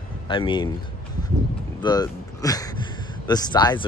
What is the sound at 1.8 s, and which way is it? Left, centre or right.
Speech, centre.